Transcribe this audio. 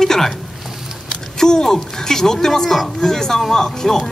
見てない。今日の記事載ってますから。藤井さんは昨日。